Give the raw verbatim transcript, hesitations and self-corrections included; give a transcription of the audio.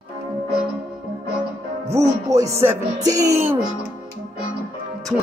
Rude Boy seventeen.